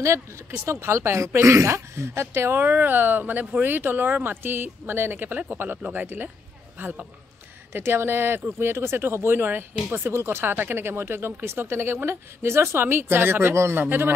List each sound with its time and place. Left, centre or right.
0.0 s speech: right
2.6 s speech: right
5.8 s speech: right
6.8 s speech: right